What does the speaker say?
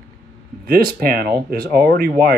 This panel is already wired.